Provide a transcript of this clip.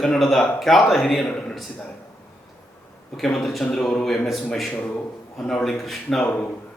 ಕನ್ನಡದ ಖ್ಯಾತ ಹಿರಿಯ ನಟರು ನಟಿಸಿದ್ದಾರೆ. ಮುಖ್ಯಮಂತ್ರಿ ಚಂದ್ರು ಅವರು, MS Umesh ಅವರು, ಹೊನ್ನವಳ್ಳಿ ಕೃಷ್ಣ ಅವರು.